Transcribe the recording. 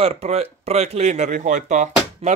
Pre-Cleaneri hoitaa. Mä